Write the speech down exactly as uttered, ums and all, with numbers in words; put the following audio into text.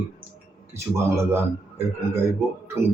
কিছু বাংলা গান এরকম গাইব। ঠুংরি।